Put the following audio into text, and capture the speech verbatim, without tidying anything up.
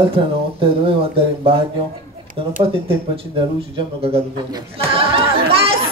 L'altra notte dovevo andare in bagno, non ho fatto in tempo a accendere la luce, già mi ho cagato sopra. Ma basta!